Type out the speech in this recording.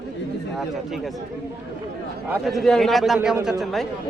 আচ্ছা ঠিক আছে। আচ্ছা, যদি এটার দাম কেমন চাচ্ছেন ভাই?